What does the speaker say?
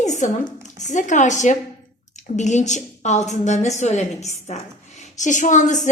İnsanın size karşı bilinç altında ne söylemek ister? İşte şu anda size